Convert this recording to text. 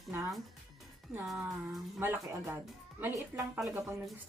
Ng malaki agad. Maliit lang talaga pag nag